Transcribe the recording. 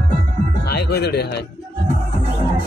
High କହିଦେ ଟିକେ, high.